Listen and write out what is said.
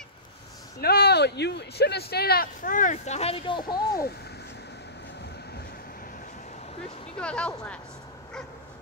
No, you should have stayed at first. I had to go home. Chris, you got out last.